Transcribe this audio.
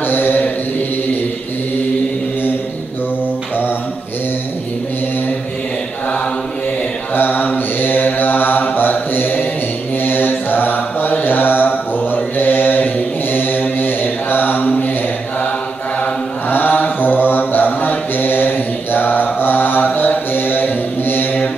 vihareti. Virūpakkhehi me mettaṃ mettaṃ erāpathehi me, chabyāputtehi me mettaṃ mettaṃ kaṇhāgotamakehi ca. Apādakehi me